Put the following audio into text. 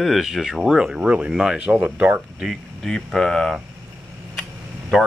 It is just really, really nice. All the dark, deep, dark.